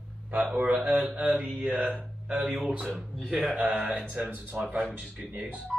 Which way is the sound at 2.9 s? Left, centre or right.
Centre.